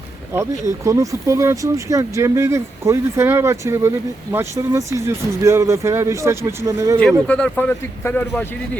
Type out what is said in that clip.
Abi konu futboldan açılmışken Cem Bey de koyu bir Fenerbahçeli, böyle bir maçları nasıl izliyorsunuz bir arada? Fener Beşiktaş maçında neler oluyor? Cem o kadar fanatik Fenerbahçeli değil.